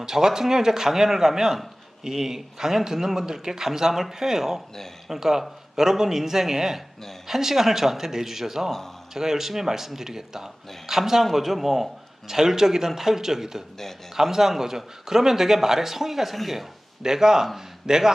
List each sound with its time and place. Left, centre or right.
0.0 s speech: centre
12.3 s speech: centre
17.0 s speech: centre